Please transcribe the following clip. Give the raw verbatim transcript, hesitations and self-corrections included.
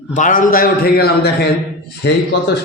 বারান্দায় উঠে গেলাম, দেখেন সেই কত।